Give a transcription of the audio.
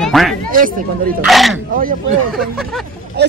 Este Condorito. Oh, ya puedo.